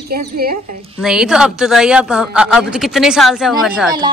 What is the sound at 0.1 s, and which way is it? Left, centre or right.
Speech, right.